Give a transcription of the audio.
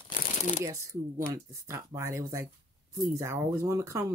And guess who wanted to stop by? They was like, please, I always want to come.